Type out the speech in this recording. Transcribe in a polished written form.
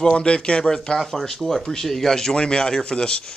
Well, I'm Dave Canterbury at the Pathfinder School. I appreciate you guys joining me out here for this